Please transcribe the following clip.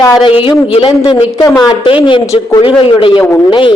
யாரையும் இழந்து நிற்க மாட்டேன் என்று கொள்கையுடைய உன்னை.